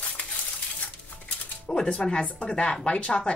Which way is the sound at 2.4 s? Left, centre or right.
Left.